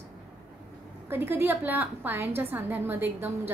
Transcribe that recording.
कधी कधी आपल्या पायांच्या सांध्यांमध्ये एकदम.